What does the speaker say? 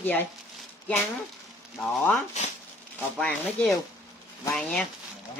Chị ơi, trắng, đỏ và vàng đó chiều vàng nha.